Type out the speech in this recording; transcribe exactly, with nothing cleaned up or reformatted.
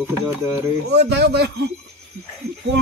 ओ गयो गयो।